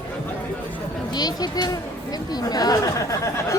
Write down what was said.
Gay kedim ne bileyim ya.